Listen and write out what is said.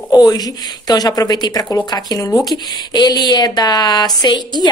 Hoje, então eu já aproveitei pra colocar aqui no look. Ele é da C&A.